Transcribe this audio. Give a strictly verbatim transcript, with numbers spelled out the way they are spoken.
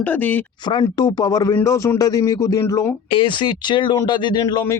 ఉంటుంది. Front two power Windows ఉంటుంది మీకు దీంట్లో. ఏసీ చిల్డ్ ఉంటుంది దీంట్లో మీకు.